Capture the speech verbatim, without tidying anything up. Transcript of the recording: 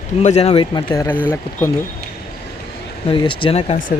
ತುಂಬ ಜನ ವೆಯ್ಟ್ ಮಾಡ್ತಾ ಇದ್ದಾರೆ ಅಲ್ಲೆಲ್ಲ ಕುತ್ಕೊಂಡು. ನೋಡಿ, ಎಷ್ಟು ಜನ ಕಾಣಿಸ್ತಾ.